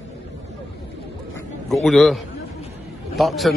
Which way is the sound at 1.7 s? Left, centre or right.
Centre.